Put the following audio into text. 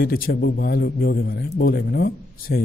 တစ်ချက်ပုတ်ပါလို့ပြောခဲ့ပါတယ်။ပုတ်လိုက်မယ်နော်။ 10